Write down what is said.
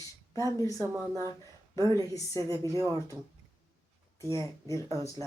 Ben bir zamanlar böyle hissedebiliyordum diye bir özlem.